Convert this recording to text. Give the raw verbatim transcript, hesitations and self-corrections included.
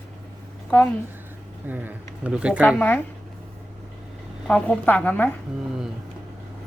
กล้อง อ่ามาดูใกล้ โฟกัสไหม ความคมต่างกันไหม ๆอืม